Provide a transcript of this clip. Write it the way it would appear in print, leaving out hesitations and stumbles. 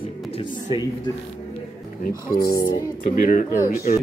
It is saved. Need to be.